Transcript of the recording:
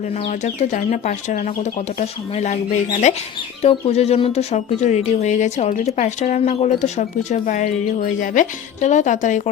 নেওয়া যাক। তো জানি না পায়েসটা রান্না করতে কতটা সময় লাগবে এখানে। তো পুজোর জন্য তো সব কিছু রেডি হয়ে গেছে অলরেডি। পায়েসটা রান্না করলে তো সব কিছু বাইরে রেডি হয়ে যাবে। চলো তাড়াতাড়ি।